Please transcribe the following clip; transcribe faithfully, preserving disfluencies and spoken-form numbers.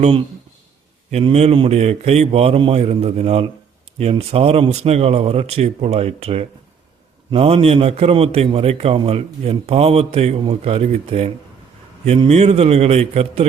என்மேல் உம்முடைய கை பாரமாயிருந்ததினால் என் சாரம் உஷ்ணகால வறட்சியைப் போலாயிற்று. நான் என் அக்கிரமத்தை மறைக்காமல் என் பாவத்தை உமக்கு அறிவித்தேன். என் மீறுதல்களை கர்த்தர்.